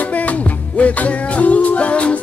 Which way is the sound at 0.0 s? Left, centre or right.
Left.